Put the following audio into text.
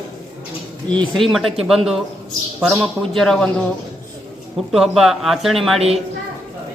ಈ ಶ್ರೀಮಠಕ್ಕೆ ಬಂದು ಪರಮ ಪೂಜ್ಯರ ಒಂದು ಹುಟ್ಟುಹಬ್ಬ ಆಚರಣೆ ಮಾಡಿ.